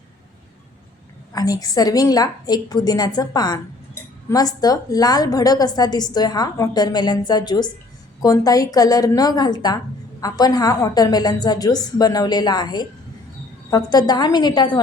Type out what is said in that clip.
आणि सर्विंगला एक पुदिन्याचं पान. मस्त लाल भडक असा दिसतोय हा वॉटरमेलनचा ज्यूस. कोणताही कलर न घालता आपण हा वॉटरमेलनचा ज्यूस बनवलेला आहे. फक्त 10 मिनिटात.